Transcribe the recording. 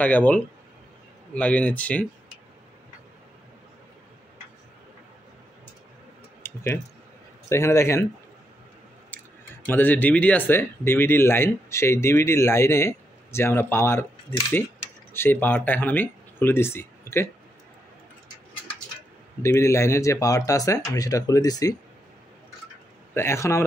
কেবল লাগিয়ে নিচ্ছি। ওকে, তো এখানে দেখেন আমাদের যে ডিভিডি আছে, ডিভিডির লাইন, সেই ডিভিডির লাইনে যে আমরা পাওয়ার দিচ্ছি সেই পাওয়ারটা এখন আমি খুলে দিচ্ছি। ওকে, ডিভিডি লাইনের যে পাওয়ারটা আছে আমি সেটা খুলে দিচ্ছি। তো এখন আমরা